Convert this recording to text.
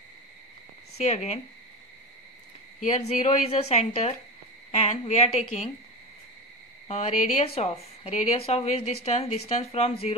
See again, here 0 is a center and we are taking radius of which distance? Distance from 0.